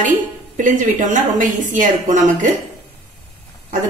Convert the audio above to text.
மாதிரி பிழிஞ்சு விட்டோம்னா ரொம்ப ஈஸியா இருக்கும் நமக்கு. அது.